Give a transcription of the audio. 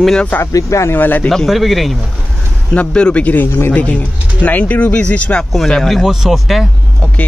Minimum fabric पे आने वाला है, 90 रुपए की रेंज में। 90 रुपए की रेंज में देखेंगे, 90 रुपीज ईच में आपको मिलने वाला है। फैब्रिक बहुत सॉफ्ट है। ओके।